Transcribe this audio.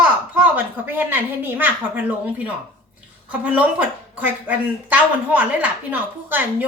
พ่อมันเขาไปเฮ็ดนั่นเฮ็ดนี่มาข่อยพันลงพี่น้อง ข่อยพันลงข่อยอันเตามันฮ้อนเลยล่ะพี่น้องผู้กัน